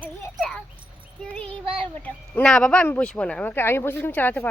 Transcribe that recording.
না বাবা, আমি বসবো না, আমি বসলে তুমি চালাতে পারবে।